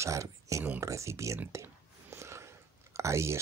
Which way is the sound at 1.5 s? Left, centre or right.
Right.